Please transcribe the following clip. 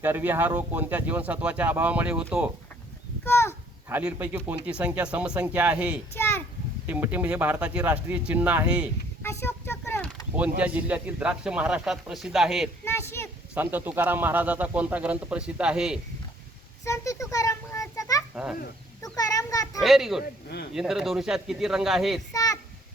Scurvy हा रोग कोणत्या जीवनसत्वाच्या अभावामुळे होतो? क. खालीलपैकी कोणती संख्या समसंख्या आहे? 4. टिंबटिंब हे भारताचे राष्ट्रीय चिन्ह आहे. अशोक चक्र. कोणत्या जिल्ह्यातील द्राक्ष महाराष्ट्रात प्रसिद्ध आहेत? नाशिक. संत तुकाराम महाराजाचा कोणता ग्रंथ प्रसिद्ध आहे? संत तुकाराम का? हा. तुकाराम गाथा. Very good. इंद्रधनुष्यात किती रंग आहेत? 7.